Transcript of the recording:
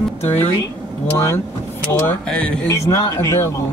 3, 1, 4 is not available.